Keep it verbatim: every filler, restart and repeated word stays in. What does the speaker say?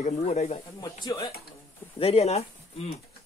Cái mũ ở đây vậy. Một triệu đấy. Dây điện á? Ừ.